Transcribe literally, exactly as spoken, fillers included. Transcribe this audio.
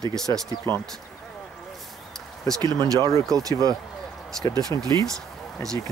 Tagasaste plant. This Kilimanjaro cultivar has got different leaves, as you can.